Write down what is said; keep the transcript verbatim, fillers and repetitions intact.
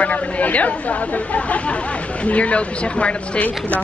Naar beneden. En hier loop je zeg maar dat steegje langs.